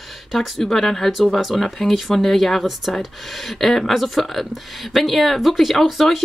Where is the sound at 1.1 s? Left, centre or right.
Centre.